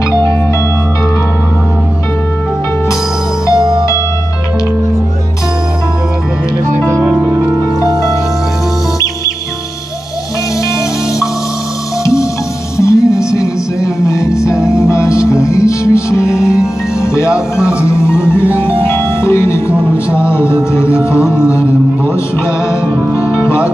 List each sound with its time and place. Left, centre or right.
3.5 s music: right
12.0 s music: left
17.3 s music: centre
17.8 s music: left
19.7 s music: centre
20.2 s music: left